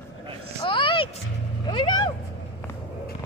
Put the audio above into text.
All right, here we go.